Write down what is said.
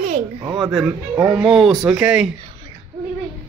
Oh, the almost, okay.